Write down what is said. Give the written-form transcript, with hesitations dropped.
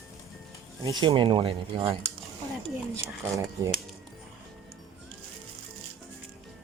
อันนี้ชื่อเมนูอะไรเนี่ยพี่อ้อย ช็อกโกแลตเย็น ช็อกโกแลตเย็น